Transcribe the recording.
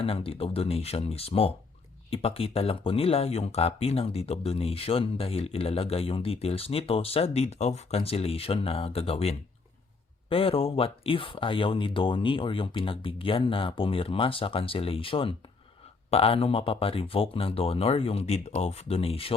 Ng deed of donation mismo. Ipakita lang po nila yung copy ng deed of donation dahil ilalagay yung details nito sa deed of cancellation na gagawin. Pero what if ayaw ni donee or yung pinagbigyan na pumirma sa cancellation? Paano mapaparevoke ng donor yung deed of donation?